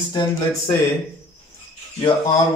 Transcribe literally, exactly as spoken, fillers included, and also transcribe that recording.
Instance, let's say your R.